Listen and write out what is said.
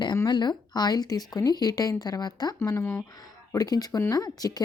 ml oil తీసుకొని heat అయిన తర్వాత మనము ఉడికించుకున్న చికెన్.